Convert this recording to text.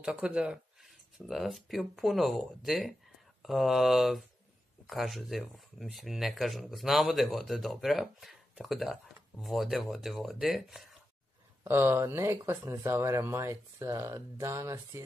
Tako da sam danas pio puno vode. Kažu da je, mislim, ne kažu, nego znamo da je voda dobra. Tako da, vode, vode, vode. Nek vas ne zavara majica, danas je